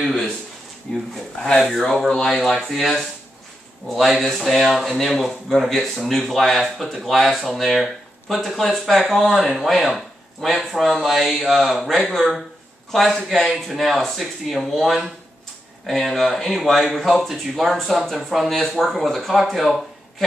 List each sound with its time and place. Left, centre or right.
1.1 s speech: centre
7.7 s a sound: centre
8.5 s speech: centre